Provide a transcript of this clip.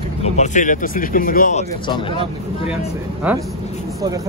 Ну, портфель это слишком многовато, пацаны. Равной конкуренции. А? В условиях.